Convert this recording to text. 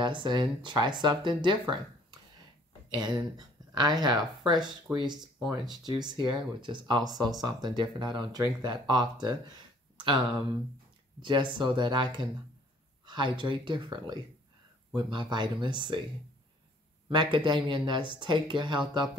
Nuts and try something different. And I have fresh squeezed orange juice here, which is also something different. I don't drink that often, just so that I can hydrate differently with my vitamin C. Macadamia nuts, take your health up.